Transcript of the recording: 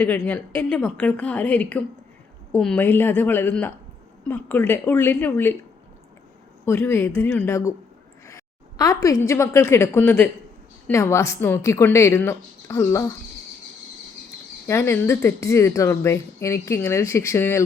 കഴിഞ്ഞാൽ എന്റെ മക്കൾക്ക് ആരായിരിക്കും? ഉമ്മയില്ലാതെ വളരുന്ന മക്കളുടെ ഉള്ളിന്റെ ഉള്ളിൽ ഒരു വേദനയുണ്ടാകും. ആ പിഞ്ചു മക്കൾ കിടക്കുന്നത് നവാസ് നോക്കിക്കൊണ്ടേയിരുന്നു. അല്ലാ, ഞാൻ എന്ത് തെറ്റ് ചെയ്തിട്ട് റബ്ബേ എനിക്കിങ്ങനെ ഒരു ശിക്ഷ.